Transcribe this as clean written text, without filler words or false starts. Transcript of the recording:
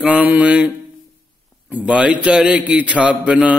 काम में भाईचारे की छाप बिना।